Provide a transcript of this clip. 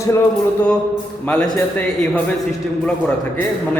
ছিল মূলত মালয়েশিয়াতে এইভাবে সিস্টেমগুলো করা থাকে, মানে।